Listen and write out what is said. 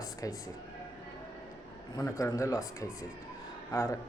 খাইছি, মনে করেন যে লস খাইছি। আর।